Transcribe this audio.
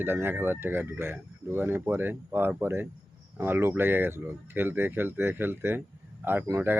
দিলাম 1000 টাকা ঢুকায়। ঢুকানোর পরে পাওয়ার পরে আমার লোভ লেগে গেছিলো। খেলতে খেলতে খেলতে আর কোনো টাকা।